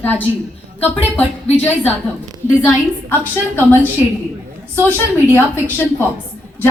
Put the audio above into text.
Rajiv, कपडेपट Vijay Jadhav, designs Akshar Kamal Shedge, social media Fiction Fox.